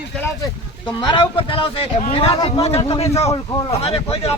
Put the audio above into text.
ચલાવશે તો મારા ઉપર ચલાવશે. એનાથી પાછળ તમે છો. તમારે કોઈ.